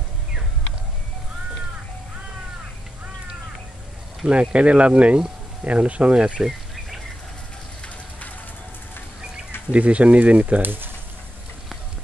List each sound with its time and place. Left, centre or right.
4.3 s speech: right
9.7 s speech: right
10.6 s speech: right